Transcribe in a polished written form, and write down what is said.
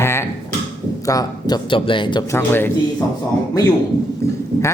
ฮะ ก็จบจบเลย จบช่องเลย G22ไม่อยู่